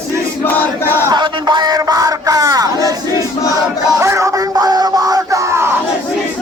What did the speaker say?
রবিন ভাইয়ের মার্কা, রবিন ভাইয়ের মার্কা।